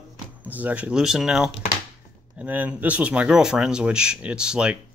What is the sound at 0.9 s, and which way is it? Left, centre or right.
Speech, centre.